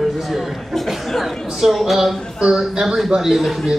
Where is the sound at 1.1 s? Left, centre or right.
Centre.